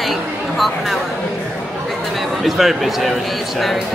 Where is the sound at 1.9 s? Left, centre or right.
Centre.